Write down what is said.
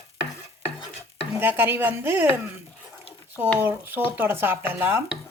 இந்த கறி வந்து சோத்தோட சாப்பிடலாம்.